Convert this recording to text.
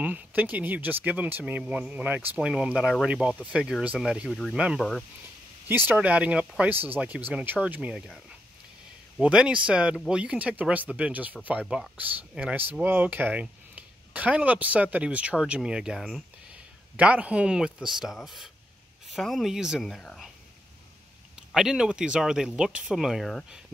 Thinking he would just give them to me when I explained to him that I already bought the figures and that he would remember, he started adding up prices like he was going to charge me again. Well, then he said, well, you can take the rest of the bin just for $5. And I said, well, okay. Kind of upset that he was charging me again. Got home with the stuff. Found these in there. I didn't know what these are. They looked familiar.